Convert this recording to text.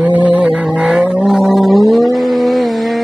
(no speech)